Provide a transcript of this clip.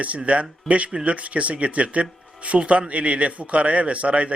5400 kese getirtip sultanın eliyle fukaraya ve sarayda.